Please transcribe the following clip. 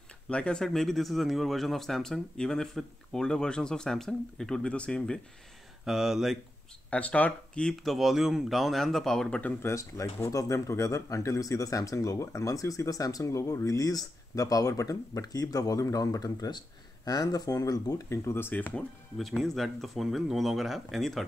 Like I said, maybe this is a newer version of Samsung. Even if with older versions of Samsung, it would be the same way. Like at start, keep the volume down and the power button pressed, like both of them together until you see the Samsung logo. And once you see the Samsung logo, release the power button, but keep the volume down button pressed, and the phone will boot into the safe mode, which means that the phone will no longer have any third.